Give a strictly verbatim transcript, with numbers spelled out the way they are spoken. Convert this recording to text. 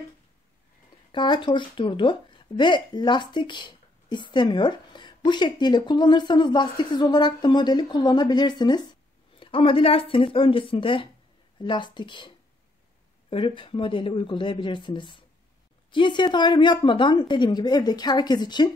Gayet hoş durdu ve lastik istemiyor. Bu şekliyle kullanırsanız lastiksiz olarak da modeli kullanabilirsiniz. Ama dilerseniz öncesinde lastik örüp modeli uygulayabilirsiniz. Cinsiyet ayrımı yapmadan dediğim gibi evdeki herkes için.